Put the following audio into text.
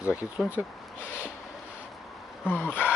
Захід сонця. От.